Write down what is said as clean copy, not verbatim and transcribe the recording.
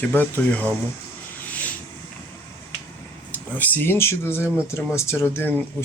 Бету і гамму. А всі інші дозиметри Master 1.